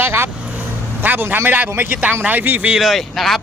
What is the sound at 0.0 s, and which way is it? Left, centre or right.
Vehicle, right.